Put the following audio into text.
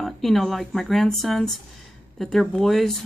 you know, like my grandsons, that they're boys.